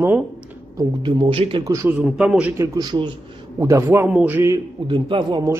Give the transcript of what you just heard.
Donc de manger quelque chose ou de ne pas manger quelque chose, ou d'avoir mangé ou de ne pas avoir mangé.